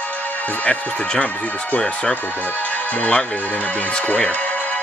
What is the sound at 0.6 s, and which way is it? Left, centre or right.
Speech, left.